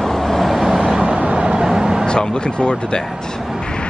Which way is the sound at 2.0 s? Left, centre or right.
Left.